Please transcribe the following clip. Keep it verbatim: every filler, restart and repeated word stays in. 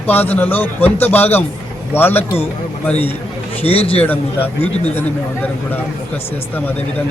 ఉత్పాదనలో కొంత భాగం వాళ్లకు మరి షేర్ చేయడం మీద, వీటి మీదనే మేము అందరం కూడా ఫోకస్ చేస్తాం. అదేవిధంగా.